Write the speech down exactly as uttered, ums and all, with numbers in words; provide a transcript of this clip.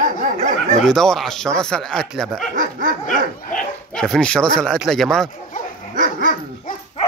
اللي بيدور على الشراسه القاتلة بقى. شايفين الشراسه القاتلة يا جماعة؟